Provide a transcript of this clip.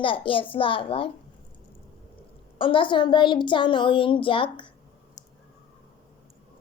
Yazılar var. Ondan sonra böyle bir tane oyuncak.